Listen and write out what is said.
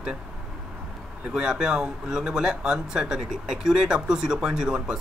देखो यहाँ पे उन लोग ने बोला है uncertainty accurate up to 0.01%।